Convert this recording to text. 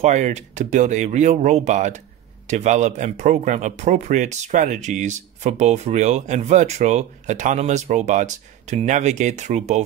Required to build a real robot, develop and program appropriate strategies for both real and virtual autonomous robots to navigate through both.